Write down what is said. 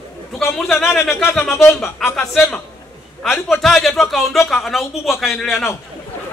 Tukamuuliza nani amekata mabomba, akasema. Alipotaja tu akaondoka na ububu akaendelea nao.